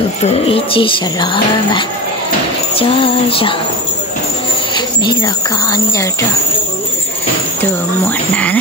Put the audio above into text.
Bữa chỉ sợ lo mà cho mấy là con giờ cho từ muộn nè.